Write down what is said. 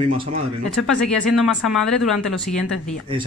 Mi masa madre, ¿no? Esto es para seguir haciendo masa madre durante los siguientes días.